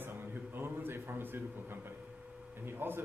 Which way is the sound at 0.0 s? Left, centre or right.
Right.